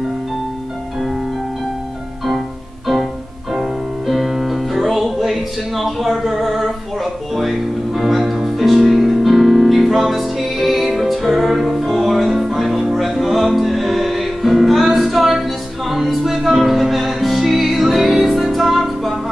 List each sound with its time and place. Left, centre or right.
4.1 s music: centre
6.1 s a sound: centre
7.3 s music: centre